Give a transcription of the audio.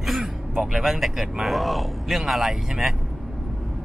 บอกเลยว่าตั้งแต่เกิดมาเรื่องอะไรใช่ไหม